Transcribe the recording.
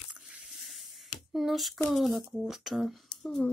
No szkoda, kurczę.